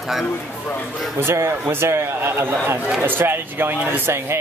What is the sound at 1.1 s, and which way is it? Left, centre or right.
A man's voice, right.